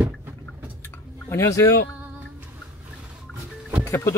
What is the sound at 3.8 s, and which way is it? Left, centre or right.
Speech, left.